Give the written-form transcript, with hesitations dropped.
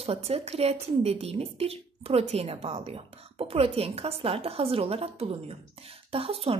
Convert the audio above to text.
Fosfatı kreatin dediğimiz bir proteine bağlıyor. Bu protein kaslarda hazır olarak bulunuyor. Daha sonra